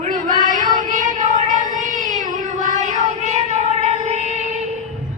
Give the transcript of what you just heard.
ಉಳುವ ಯೋಗಿಯ ನೋಡಲ್ಲಿ, ಉಳುವ ಯೋಗಿಯ ನೋಡಲ್ಲಿ.